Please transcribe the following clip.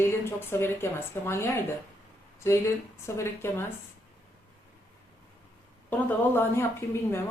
Ceylin çok severek yemez. Kemal yer de. Ceylin severek yemez. Ona da vallahi ne yapayım bilmiyorum.